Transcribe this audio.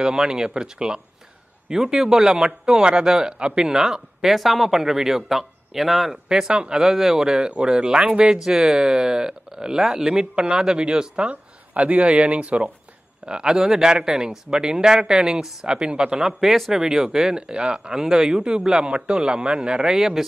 விதமாக நீங்கள் பிரிச்சுக்கலாம். யூடியூப்பில் மட்டும் வர்றது அப்படின்னா பேசாமல் பண்ணுற வீடியோவுக்கு தான். ஏன்னா பேசாமல், அதாவது ஒரு லாங்குவேஜில் லிமிட் பண்ணாத வீடியோஸ் தான் அதிக ஏர்னிங்ஸ் வரும். அது வந்து direct earnings. But indirect earnings அப்படின்னு பார்த்தோம்னா பேசுகிற வீடியோவுக்கு அந்த யூடியூப்பில் மட்டும் இல்லாமல் நிறைய.